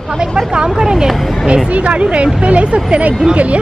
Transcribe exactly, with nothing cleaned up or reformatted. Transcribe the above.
हम एक बार काम करेंगे, ऐसी गाड़ी रेंट पे ले सकते हैं ना एक दिन के लिए।